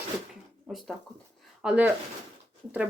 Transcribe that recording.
Штуки. Ось так от. Але треба.